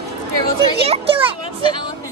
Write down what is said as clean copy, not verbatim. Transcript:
Here, we'll try You do it. She wants the elephant.